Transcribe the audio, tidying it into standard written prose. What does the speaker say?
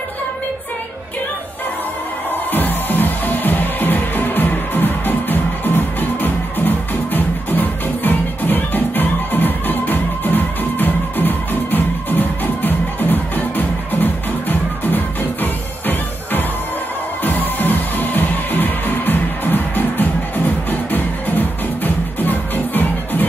Let me take you there.